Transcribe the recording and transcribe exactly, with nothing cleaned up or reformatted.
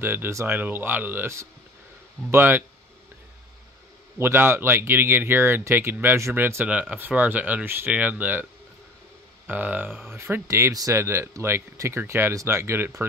The design of a lot of this, but without like getting in here and taking measurements, and uh, as far as I understand that, uh, my friend Dave said that like Tinkercad is not good at printing.